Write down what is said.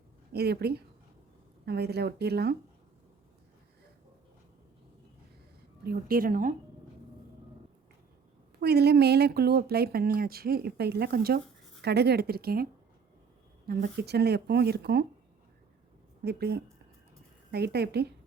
இது எப்படி நம்ம இதில் ஒட்டிடலாம். இப்படி ஒட்டிடணும். இப்போ இதில் மேலே க்ளூ அப்ளை பண்ணியாச்சு. இப்போ இதில் கொஞ்சம் கடுகு எடுத்திருக்கேன். நம்ம கிச்சனில் எப்பவும் இருக்கும். இது இப்படி லைட்டாக இப்படி.